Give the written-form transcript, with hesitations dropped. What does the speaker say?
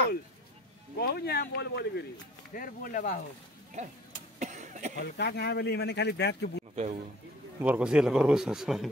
କହୁଛେଁ ବୋଲ ବୋଲ କରି। ଫେର୍ ବୋଲ ହେବା ହୋ। ହଲକା କାଁ ବେଲେ ଏମାନେ ଖାଲି ବ୍ୟାଟ୍ କେ ବରକସି ହେଲେ କରବୁ।